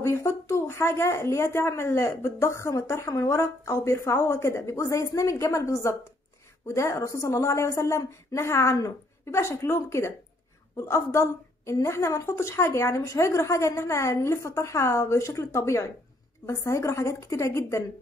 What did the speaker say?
بيحطوا حاجة اللي هي تعمل بتضخم الطرحة من ورا أو بيرفعوها كده، بيبقوا زي سنام الجمل بالظبط، وده الرسول صلى الله عليه وسلم نهى عنه، بيبقى شكلهم كده. والأفضل ان إحنا ما نحطش حاجة، يعني مش هيجرى حاجة ان إحنا نلف الطرحة بالشكل الطبيعي، بس هيجرى حاجات كتيرة جدا.